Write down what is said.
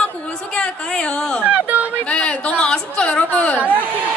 곡을 소개할까 해요. 네, 너무 아쉽죠, 여러분?